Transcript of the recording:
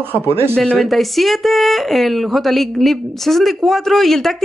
Japoneses, del 97, el J-League Live 64 y el Tag.